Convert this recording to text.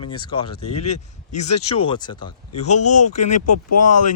Мені скажете? Или із-за чого це так? І головки не попали.